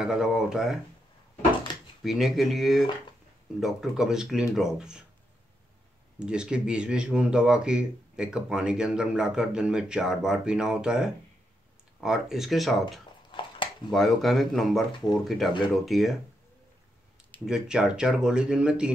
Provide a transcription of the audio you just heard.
का दवा होता है। पीने के लिए डॉक्टर कब्ज़ क्लीन ड्रॉप्स, जिसकी 20-20 बूंद दवा की एक कप पानी के अंदर मिलाकर दिन में 4 बार पीना होता है। और इसके साथ बायोकेमिक नंबर 4 की टैबलेट होती है, जो 4-4 गोली दिन में 3।